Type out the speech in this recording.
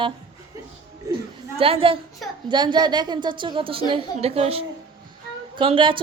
যান যান যান যান, দেখেন চাচ্চু কত সুন্দর ডেকোরেশন। কংগ্রাচুলেশন।